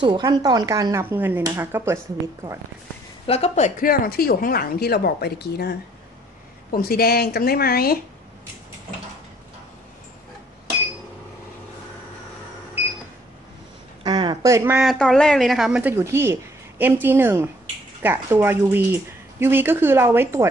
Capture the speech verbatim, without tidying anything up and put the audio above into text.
สู่ขั้นตอนการนับเงินเลยนะคะ ก็เปิดสวิตช์ก่อน แล้วก็เปิดเครื่องที่อยู่ข้างหลังที่เราบอกไปตะกี้นะ ผมสีแดงจำได้ไหม อ่า เปิดมาตอนแรกเลยนะคะ มันจะอยู่ที่ เอ็ม จี หนึ่ง กับตัว ยู วี ยู วี ก็คือเราไว้ตรวจ